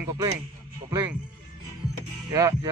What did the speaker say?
Kopling, kopling. Ya.